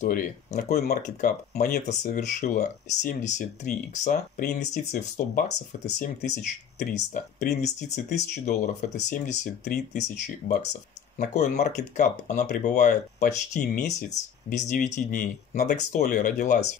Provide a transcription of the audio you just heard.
На CoinMarketCap монета совершила 73 икса. При инвестиции в 100 баксов это 7300. При инвестиции 1000 долларов это 73 тысячи баксов. На CoinMarketCap она пребывает почти месяц, без 9 дней. На Dextools родилась.